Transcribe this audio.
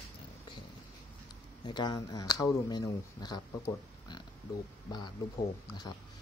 โอเค ในการเข้าดูเมนูนะครับก็กด รูปบ้านรูป home นะครับ